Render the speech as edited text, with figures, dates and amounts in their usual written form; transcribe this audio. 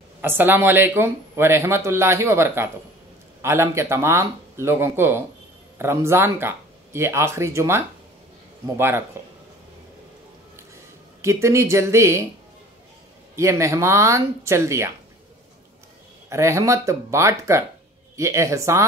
अस्सलामु अलैकुम व रहमतुल्लाहि व बरकातुहू। आलम के तमाम लोगों को रमज़ान का ये आखिरी जुमा मुबारक हो। कितनी जल्दी ये मेहमान चल दिया, रहमत बांट कर ये एहसान।